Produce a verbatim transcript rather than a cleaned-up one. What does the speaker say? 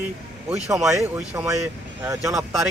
ওই সময়ে ওই সময়ে জনাব তারেক।